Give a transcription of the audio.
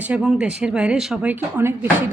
এবং দেশের বাইরে সবাইকে অনেক বেশি।